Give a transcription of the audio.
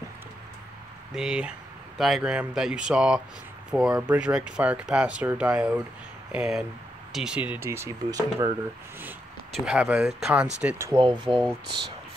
The diagram that you saw for bridge rectifier, capacitor, diode, and DC to DC boost converter to have a constant 12 volts.